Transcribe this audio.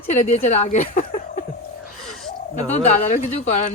ছেড়ে দিয়েছে আগে। তো দাদারও কিছু করার।